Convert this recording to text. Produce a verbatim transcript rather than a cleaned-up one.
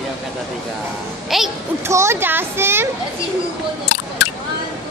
Hey, उठो Jasim. Let's see who goes.